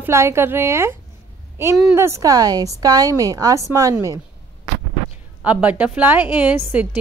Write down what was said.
Fly कर रहे हैं? In the sky, sky में, आसमान में। A butterfly is sitting.